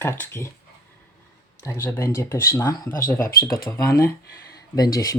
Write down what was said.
Kaczki. Także będzie pyszna. Warzywa przygotowane. Będzie.